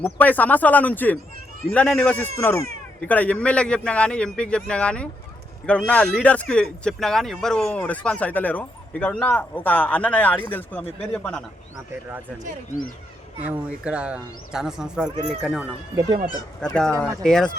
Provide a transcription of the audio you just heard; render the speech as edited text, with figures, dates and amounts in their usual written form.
30 సంవత్సరాల నుంచి ఇళ్ళనే నివసిస్తున్నారు. ఇక్కడ ఎమ్మెల్యేకి చెప్పినా కానీ, ఎంపీకి చెప్పినా కానీ, ఇక్కడ ఉన్న లీడర్స్కి చెప్పినా కానీ ఎవ్వరు రెస్పాన్స్ అవుతలేరు. ఇక్కడ ఉన్న ఒక అన్నని అడిగి తెలుసుకుందాం. మీ పేరు చెప్పండి అన్న. నా పేరు రాజు అండి. మేము ఇక్కడ చాలా సంవత్సరాలకి వెళ్ళి ఇక్కడనే ఉన్నాం. గత టీఆర్ఎస్.